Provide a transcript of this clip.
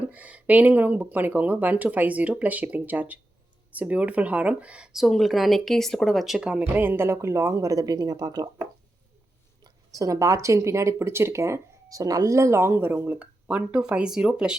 வேணுங்கிறவங்க புக் பண்ணிக்கோங்க. 1250 plus shipping charge. So beautiful ஹாரம். So உங்களுக்கு நான் நெக் கேஸில் கூட வச்சு காமிக்கிறேன், எந்த அளவுக்கு லாங் வருது அப்படின்னு நீங்கள் பார்க்கலாம். ஸோ நான் பேக் செயின் பின்னாடி பிடிச்சிருக்கேன். ஸோ நல்ல லாங் வரும் உங்களுக்கு. 1250 ப்ளஸ்.